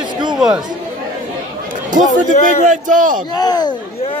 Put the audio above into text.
School bus. Clifford the Big Red Dog. Yeah.